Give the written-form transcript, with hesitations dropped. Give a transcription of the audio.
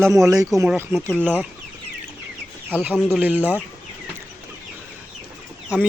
আসসালামু আলাইকুম রহমতুল্লাহ। আলহামদুলিল্লাহ, আমি।